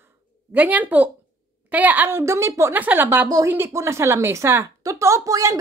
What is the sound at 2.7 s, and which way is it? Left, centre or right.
Speech, right.